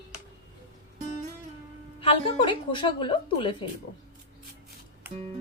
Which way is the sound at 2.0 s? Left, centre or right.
Left.